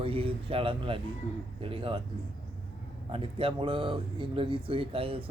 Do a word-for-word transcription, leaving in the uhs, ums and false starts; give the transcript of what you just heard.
ही शाळा मिळाली खेडेगावातली आणि त्यामुळं इंग्रजीचं हे काय.